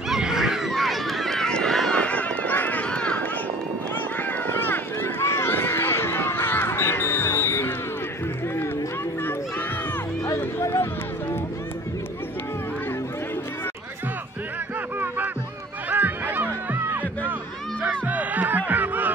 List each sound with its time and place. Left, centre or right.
0.1 s run: centre
2.0 s run: centre
4.2 s run: left
10.2 s a sound: left
15.9 s a sound: right
16.7 s music: right